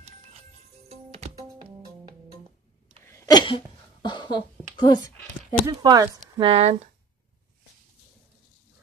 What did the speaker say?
Oh, cause if it farts, man.